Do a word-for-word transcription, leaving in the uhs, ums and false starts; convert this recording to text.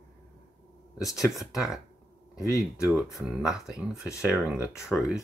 It's tit for tat. If you do it for nothing, for sharing the truth,